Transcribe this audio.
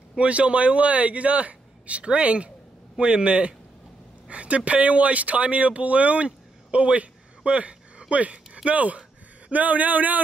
What's on my leg? Is that string? Wait a minute. Did Pennywise tie me a balloon? Oh, wait, wait, wait, no. No, no, no,